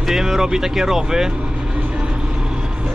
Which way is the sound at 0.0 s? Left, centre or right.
Centre.